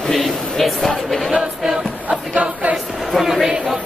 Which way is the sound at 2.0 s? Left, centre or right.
Right.